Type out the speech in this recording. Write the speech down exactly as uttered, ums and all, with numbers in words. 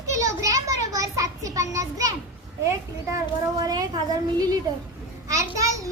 Kilogram बरोबर सातशे पन्नास ग्रॅम. एक लिटर बरोबर एक हजार मिलीलिटर. अर्धा.